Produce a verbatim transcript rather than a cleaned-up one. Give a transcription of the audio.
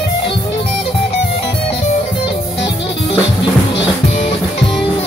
(no speech)